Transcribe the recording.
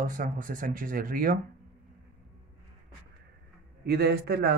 San José Sánchez del Río. Y de este lado.